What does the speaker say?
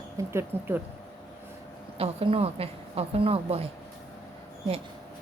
เป็นจุดเป็นจุด ออกข้างนอกไงออกข้างนอกบ่อย เนี่ย